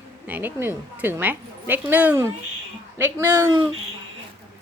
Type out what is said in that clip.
ไหนเลข1ถึงไหมเลข1เลข1